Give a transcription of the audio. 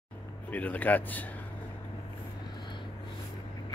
Feeding the cats.